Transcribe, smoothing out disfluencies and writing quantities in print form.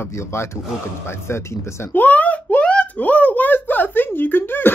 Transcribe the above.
Of your vital organs by 13%. What? What? What? Why is that a thing you can do?